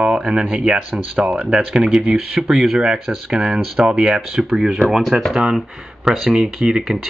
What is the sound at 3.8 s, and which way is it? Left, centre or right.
Speech, centre.